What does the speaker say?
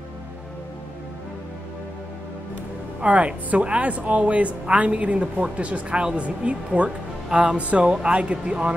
All right, so as always, I'm eating the pork dishes. Kyle doesn't eat pork, so I get the honor.